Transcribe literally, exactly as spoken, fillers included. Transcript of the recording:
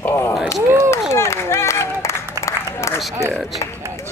Oh. Nice catch. Nice catch.